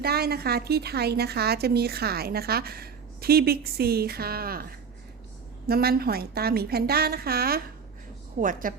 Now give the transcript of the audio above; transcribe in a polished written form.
ได้นะคะที่ไทยนะคะจะมีขายนะคะ ที่บิ๊กซีค่ะ น้ำมันหอยตาหมีแพนด้านะคะ ขวดจะ